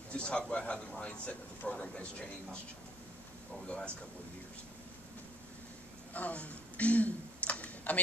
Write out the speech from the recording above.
Just talk about how the mindset of the program has changed over the last couple of years. I mean,